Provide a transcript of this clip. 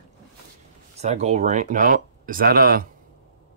Is that a gold ring? No. Is that a...